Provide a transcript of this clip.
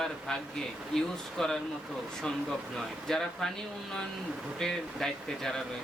ভাগ্যে ইউজ করার মতো সম্ভব নয়। যারা পানি উন্নয়ন ভোটের দায়িত্বে যারা রয়েছে।